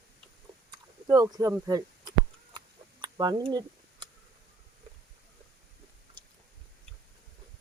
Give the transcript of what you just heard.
เปรี้ยวเค็มเผ็ด หวานนิดๆ